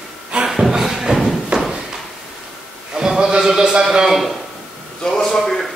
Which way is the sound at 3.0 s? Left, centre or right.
Centre.